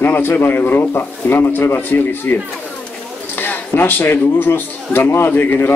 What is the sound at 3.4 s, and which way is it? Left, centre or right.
A man's voice, left.